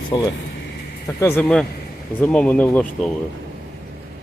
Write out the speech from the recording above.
Але така зима мене влаштовує.